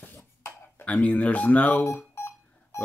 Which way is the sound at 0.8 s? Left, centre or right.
Left.